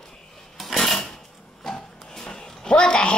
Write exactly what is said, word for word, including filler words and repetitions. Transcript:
What the hell?